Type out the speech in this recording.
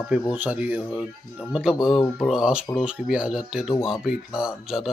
पे बहुत सारी मतलब आस पड़ोस के भी आ जाते हैं, तो वहाँ पे इतना ज़्यादा।